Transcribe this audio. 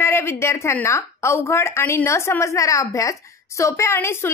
विद्यार्थ्यांना अवघड आणि न समजणारा अभ्यास सोप्या आणि सुलभ.